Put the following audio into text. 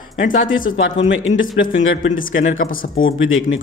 And साथ ही इस smartphone में in display fingerprint scanner का सपोर्ट भी देखने को।